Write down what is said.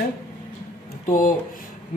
तो।